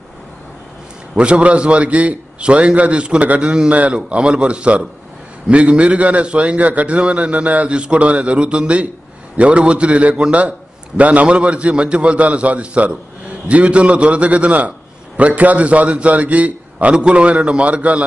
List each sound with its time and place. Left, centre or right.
1.1 s a man's voice: right